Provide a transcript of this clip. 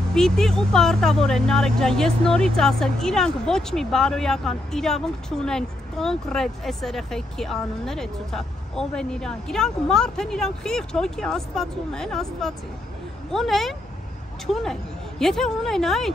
Պիտի ու պարտավոր են, Նարեկ ջան, ես նորից ասեմ, իրանք ոչ մի բարոյական իրավունք չունեն կոնկրետ այս երեխեքի անունները ցուցակ, ով են իրանք։ Իրանք մարդ են, իրանք խիղճ, հոգի, Աստված ունեն, Աստվածի։ Ունեն, չունեն։ Եթե ունենային,